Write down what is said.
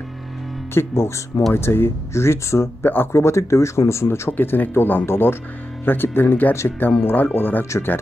Kickbox, Muay Thai, Jiu-Jitsu ve akrobatik dövüş konusunda çok yetenekli olan Dolor, rakiplerini gerçekten moral olarak çökertti.